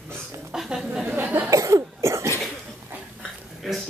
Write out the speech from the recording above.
I guess.